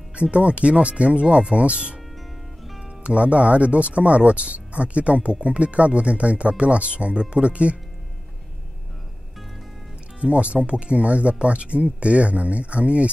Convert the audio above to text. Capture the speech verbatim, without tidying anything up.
Então aqui nós temos o avanço lá da área dos camarotes. Aqui está um pouco complicado, vou tentar entrar pela sombra por aqui e mostrar um pouquinho mais da parte interna, né? À minha